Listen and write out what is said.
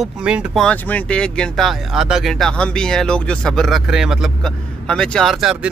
Minute, 5 minute, 1 घंटा, आधा घंटा, हम भी हैं लोग जो सब्र रख रहे हैं। मतलब हमें 4-4 दिन।